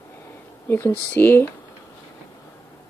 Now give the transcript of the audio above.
You can see.